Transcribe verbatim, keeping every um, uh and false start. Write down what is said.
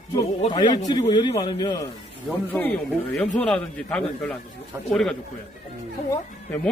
좀 다혈질이고 열이 많으면 염소, 풍이 옵니다. 염소라든지 닭은 별로 안 좋습니다. 오리가 좋고요. 홍어? 네,